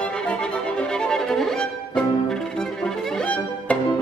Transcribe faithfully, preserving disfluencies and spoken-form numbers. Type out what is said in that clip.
(no speech)